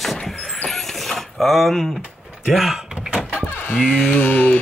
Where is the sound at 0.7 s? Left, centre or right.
Centre.